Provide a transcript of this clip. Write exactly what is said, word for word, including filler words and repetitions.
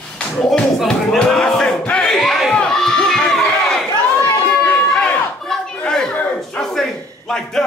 Oh, I said, hey, hey, hey, hey, I say, like that.